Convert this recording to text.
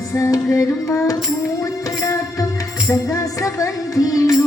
સાગરમાં હું અથડાતો સગા સંબંધી.